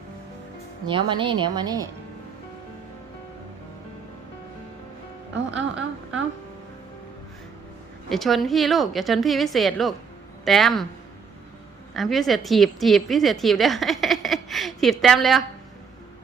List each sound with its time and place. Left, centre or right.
0.9 s speech: centre
8.1 s a woman's voice: centre
11.9 s a woman's voice: centre